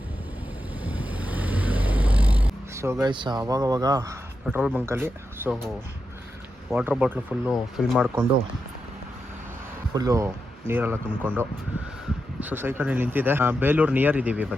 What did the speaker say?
So guys, ಅವಾಗವಾಗ petrol ಬಂಕಲ್ಲಿ so water bottle full fill ಮಾಡಿಕೊಂಡು, full ನೀರೆಲ್ಲ ತುಂಬಿಕೊಂಡು, ಸೊ ಸೈಕಲಲ್ಲಿ ನಿಂತಿದೆ. ಬೇಲೂರು ನಿಯರ್ ಇದ್ದೀವಿ.